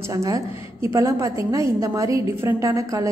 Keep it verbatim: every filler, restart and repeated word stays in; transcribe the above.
இப்போல்லாம் பார்த்தீங்கன்னா இந்த மாதிரி டிஃப்ரெண்ட்டான கலர்.